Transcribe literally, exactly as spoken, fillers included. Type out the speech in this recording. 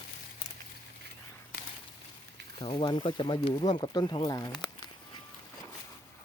เถาวัลย์ก็จะมาอยู่ร่วมกับต้นทองหลาง